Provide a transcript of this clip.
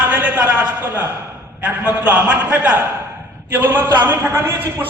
গেলে তারা আসতো না। একমাত্র আমার ঠেকা, কেবলমাত্র আমি ঠেকা নিয়েছি।